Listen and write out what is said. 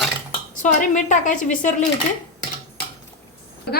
Sorry, मीठ टाकायची विसरले होते. बघा.